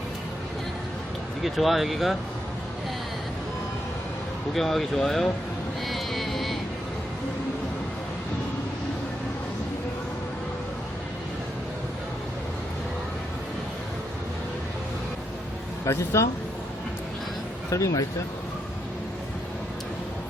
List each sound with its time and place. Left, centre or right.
1.4 s speech: centre
4.5 s speech: centre
5.9 s vehicle: centre
15.9 s speech: left
17.7 s speech: left